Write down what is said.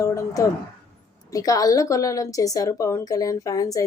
అవడంతో ఇక అల్లకల్లోలం చేశారు పవన్ కళ్యాణ్ ఫ్యాన్స్.